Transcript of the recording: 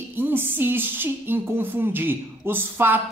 Insiste em confundir os fatos.